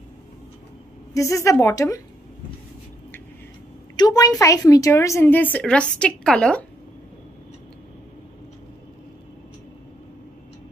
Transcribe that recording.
This is the bottom. 2.5 meters in this rustic color.